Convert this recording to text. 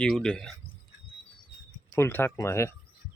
ઉડે, ફૂલ થાકમાં છે.